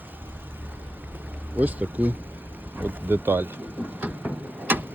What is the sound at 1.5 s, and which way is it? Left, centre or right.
Speech, right.